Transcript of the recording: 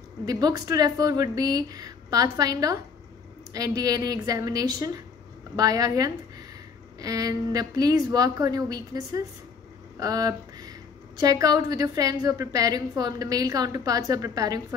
The books to refer would be Pathfinder and DNA Examination by Arihant. And please work on your weaknesses. Check out with your friends who are preparing for, the male counterparts who are preparing for